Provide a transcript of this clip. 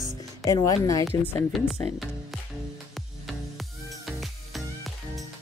And one night in St. Vincent.